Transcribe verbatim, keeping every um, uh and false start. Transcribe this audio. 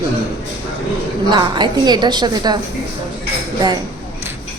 না, I think এটার সাথে এটা দেয়।